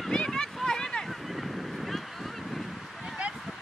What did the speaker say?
Vi er væk fra hende!